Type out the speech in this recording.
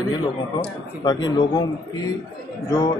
लोगों को, ताकि लोगों की जो।